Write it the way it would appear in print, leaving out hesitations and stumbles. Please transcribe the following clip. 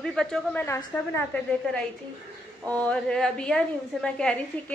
अभी बच्चों को मैं नाश्ता बना कर देकर आई थी और अभी यार से मैं कह रही थी कि।